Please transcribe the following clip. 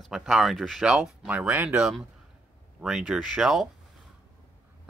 That's my Power Ranger shelf, my random Ranger shelf.